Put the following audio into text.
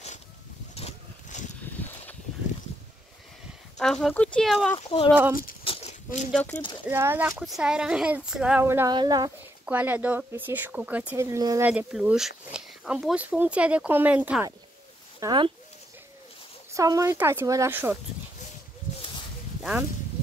Am făcut eu acolo un videoclip la ăla cu Siren Heads, la ăla cu alea două pisici cu cățelul ăla de pluș. Am pus funcția de comentarii. Da? Sau mă uitați-vă la shorts. Da?